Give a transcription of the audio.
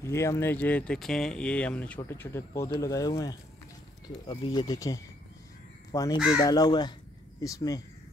ये हमने ये देखें, ये हमने छोटे छोटे पौधे लगाए हुए हैं। तो अभी ये देखें पानी भी डाला हुआ है इसमें।